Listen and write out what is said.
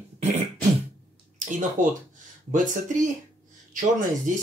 И на ход bc3 черные здесь.